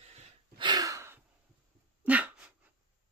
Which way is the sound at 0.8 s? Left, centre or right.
Right.